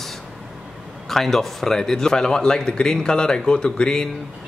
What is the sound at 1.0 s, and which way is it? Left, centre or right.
Speech, centre.